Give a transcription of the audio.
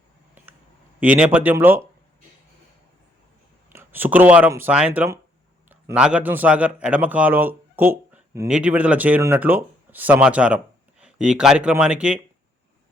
ఈ నేపథ్యంలో శుక్రవారం సాయంత్రం నాగార్జున సాగర్ ఎడమ కాలువకు నీటి విడుదల చేయనున్నట్లు సమాచారం. ఈ కార్యక్రమానికి.